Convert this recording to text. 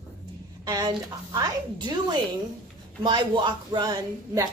And I'm doing my walk run.